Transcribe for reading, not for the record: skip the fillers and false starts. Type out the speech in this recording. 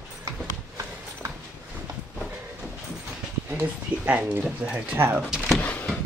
Here's the end of the hotel.